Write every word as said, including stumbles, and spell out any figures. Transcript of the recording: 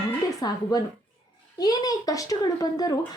ಮುಂದೆ ಸಾಗುವನು. ಏನೇ ಕಷ್ಟಗಳು ಬಂದರೂ.